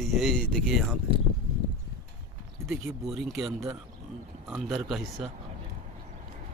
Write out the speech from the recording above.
यही देखिए यहाँ पे देखिए बोरिंग के अंदर का हिस्सा।